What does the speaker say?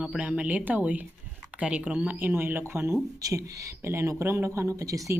આપણે આમાં લેતા હોય કાર્યક્રમમાં, એનું અહીં લખવાનું છે. પહેલાં એનો ક્રમ લખવાનો, પછી સી.